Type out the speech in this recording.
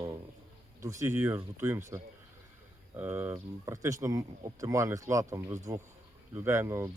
До всіх ігор готуємося. Практично оптимальний склад там без двох людей, ну,